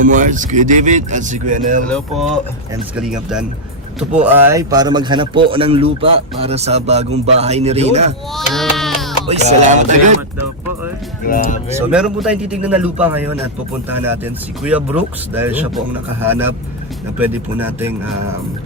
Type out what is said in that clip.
Mars, Kuya David at si Kuya Nel. Hello po. And si Kalingap Dan. Ito po ay para maghanap po ng lupa para sa bagong bahay ni Rina. Uy, salamat agad. Salamat daw po eh. Grabe. So meron po tayong titignan na lupa ngayon at pupuntahan natin si Kuya Brooks dahil siya po ang nakahanap na pwede po nating